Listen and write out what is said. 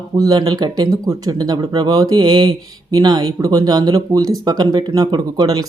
పూలదండలు కట్టేందుకు కూర్చుంటుంది. అప్పుడు ప్రభావతి, ఏ మీనా, ఇప్పుడు కొంచెం అందులో పూలు తీసి పక్కన పెట్టు, నా కొడుకు కోడలికి.